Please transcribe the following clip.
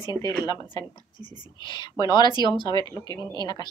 Siente la manzanita. Sí, sí, sí. Bueno, ahora sí vamos a ver lo que viene en la cajita.